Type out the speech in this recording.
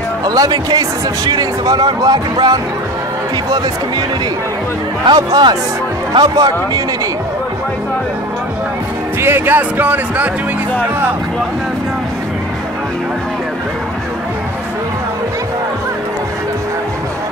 11 cases of shootings of unarmed black and brown people of this community. Help us. Help our community. DA Gascon is not doing his job.